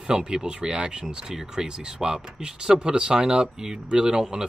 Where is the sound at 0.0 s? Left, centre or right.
Centre.